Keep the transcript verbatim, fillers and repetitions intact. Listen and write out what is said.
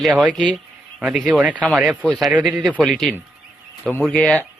হয় কি, আমরা দেখছি অনেক খামারে চারিদিকে পলিথিন, তো মুরগি।